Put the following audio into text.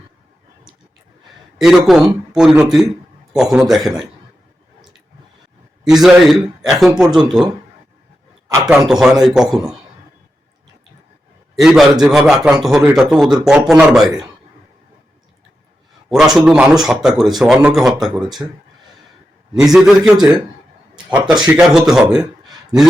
এরকম পরিণতি কখনো দেখে নাই। ইসরায়েল এখন পর্যন্ত আক্রান্ত হয় নাই কখনো। এইবার যেভাবে আক্রান্ত হলো, এটা তো ওদের কল্পনার বাইরে। ওরা শুধু মানুষ হত্যা করেছে, অন্যকে হত্যা করেছে, নিজেদেরকেও যে হত্যার শিকার হতে হবে।